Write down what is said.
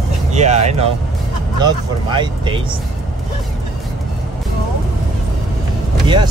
Yeah, I know. Not for my taste. No? Yes.